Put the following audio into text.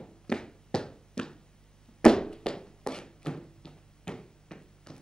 (no speech)